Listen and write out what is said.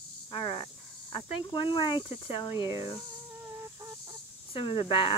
Alright, I think one way to tell you some of the bad